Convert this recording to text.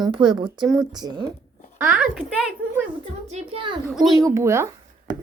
공포의 모찌모찌. 아, 그때 공포의 모찌모찌 편. 이거 뭐야?